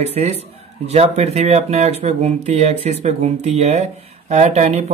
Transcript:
Axis, जब पृथ्वी अपने अक्ष पे घूमती है, एक्सिस पे घूमती है, एट एनी।